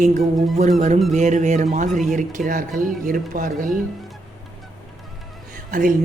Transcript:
இங்கு ஒவ்வொருவரும் வேறு வேறு மாதிரி இருக்கிறார்கள், இருப்பார்கள். அதில்.